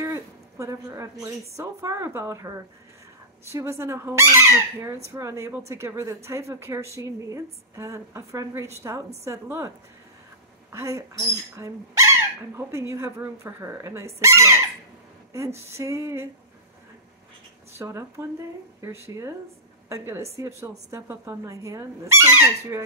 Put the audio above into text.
Whatever I've learned so far about her. She was in a home, her parents were unable to give her the type of care she needs, and a friend reached out and said, look, I'm hoping you have room for her. And I said yes. And she showed up one day. Here she is. I'm going to see if she'll step up on my hand. Sometimes she